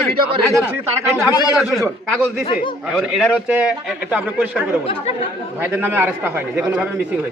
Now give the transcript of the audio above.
কাগজ দিছে। এখন এটার হচ্ছে এটা আপনি পরিষ্কার করে বলুন, ভাইদের নামে আরেস্টটা হয়নি, যে কোনো ভাবে মিসিং হয়েছে।